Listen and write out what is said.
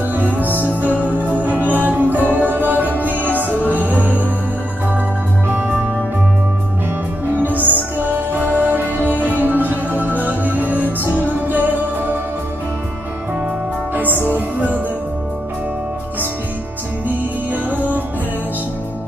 Lucifer, black and cold like a piece of lead. Misguided angel, are you today? I said, brother, you speak to me of passion.